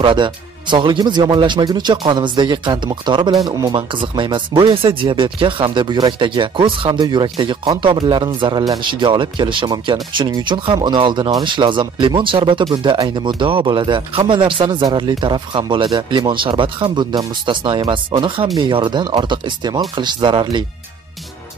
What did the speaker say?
Turadi. Sog'ligimiz yomonlashmagunicha qonimizdagi qand miqdori bilan umuman qiziqmaymiz. Bu esa diabetga hamda buyrakdagi, ko'z hamda yurakdagi qon tomirlarining zararlanishiga olib kelishi mumkin. Shuning uchun ham uni oldini olish lozim. Limon sharbati bunda ayni muddao bo'ladi. Hamma narsani zararli tarafi ham bo'ladi. Limon sharbati ham bundan mustasno emas. Uni ham me'yoridan ortiq iste'mol qilish zararli.